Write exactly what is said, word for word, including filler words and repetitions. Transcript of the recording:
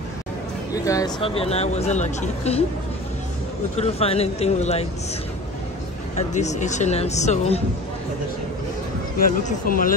You guys, hubby and I wasn't lucky. We couldn't find anything we liked at this H and M, so we are looking for my